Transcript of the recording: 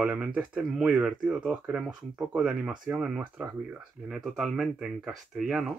Probablemente esté muy divertido, todos queremos un poco de animación en nuestras vidas. Viene totalmente en castellano.